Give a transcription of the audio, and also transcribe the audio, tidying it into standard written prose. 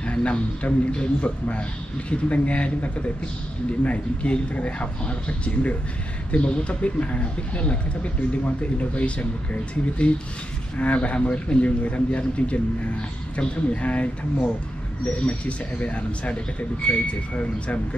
Nằm trong những cái lĩnh vực mà khi chúng ta nghe, chúng ta có thể pick điểm này điểm kia, chúng ta có thể học hỏi và phát triển được. Thì một cái topic mà Hà pick đó là cái topic liên quan tới innovation và creativity. Và Hà mời rất là nhiều người tham gia trong chương trình trong tháng 12, tháng 1 để mà chia sẻ về làm sao để có thể be creative hơn, làm sao mình có.